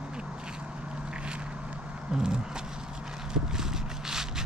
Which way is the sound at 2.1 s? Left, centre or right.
Right.